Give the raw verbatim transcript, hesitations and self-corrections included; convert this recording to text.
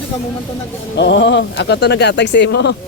Kamu man to nag Oo, ako to naghatag sa imo.